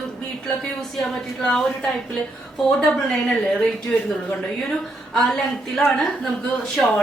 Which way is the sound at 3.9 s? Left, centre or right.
Centre.